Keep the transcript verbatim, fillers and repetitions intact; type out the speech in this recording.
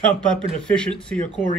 Jump up in efficiency accordingly.